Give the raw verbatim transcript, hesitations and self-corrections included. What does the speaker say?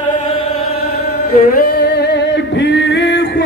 एक भी।